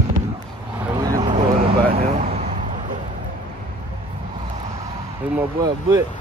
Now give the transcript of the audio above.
And we just recorded about him. Hey, my boy Butt.